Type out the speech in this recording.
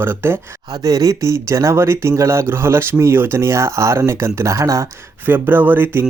ಬರುತ್ತೆ. ಅದೇ ರೀತಿ ಜನವರಿ ತಿಂಗಳ ಗೃಹಲಕ್ಷ್ಮಿ ಯೋಜನೆಯ ಆರನೇ ಕಂತಿನ ಹಣ ಫೆಬ್ರವರಿ ತಿಂಗಳ.